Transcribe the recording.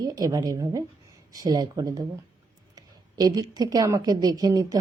এবার এভাবে সেলাই করে দেবো। এদিক থেকে আমাকে দেখে নিতে।